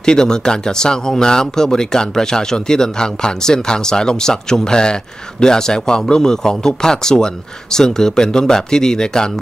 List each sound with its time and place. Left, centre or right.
0.0 s speech: centre